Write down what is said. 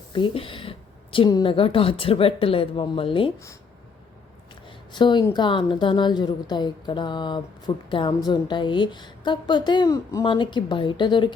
చెప్పి చిన్నగా టార్చర్ పెట్టలేదు మమ్మల్ని. సో ఇంకా అన్నదానాలు జరుగుతాయి ఇక్కడ, ఫుడ్ క్యాంప్స్ ఉంటాయి. కాకపోతే మనకి బయట దొరికే.